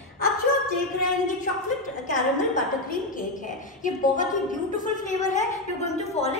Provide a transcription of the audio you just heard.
अब जो आप देख रहे हैं ये chocolate caramel butter cream cake है। ये बहुत ही ब्यूटीफुल फ्लेवर है। You going to fall.